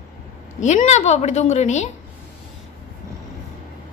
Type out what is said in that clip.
என்னப்பா அப்படி தூங்குற நீ?